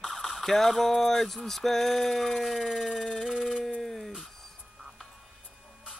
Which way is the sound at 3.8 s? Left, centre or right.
Centre.